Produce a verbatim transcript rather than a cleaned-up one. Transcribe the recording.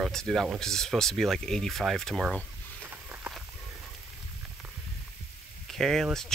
To do that one because it's supposed to be like eighty-five tomorrow. Okay, let's